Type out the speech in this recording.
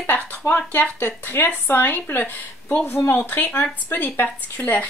Par trois cartes très simples pour vous montrer un petit peu des particularités.